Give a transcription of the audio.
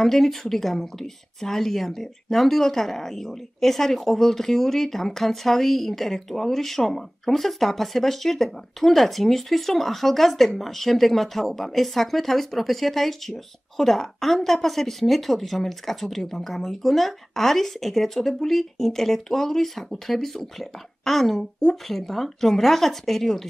რამდენი ცუდი გამოგვდის? ძალიან ბევრი. ნამდვილად არაა იოლი. ეს არის ყოველდღიური დამქანცავი ინტელექტუალური შრომა, რომელსაც დაფასება სჭირდება. თუნდაც იმისთვის, რომ ახალგაზრდებმა, შემდეგმა თაობამ ეს საქმე თავის პროფესიად აირჩიოს. ხო და ამ დაფასების მეთოდი, რომელიც კაცობრიობამ გამოიგონა, არის ეგრეთ წოდებული ინტელექტუალური საკუთრების უფლება. ანუ უფლება, რომ რაღაც პერიოდის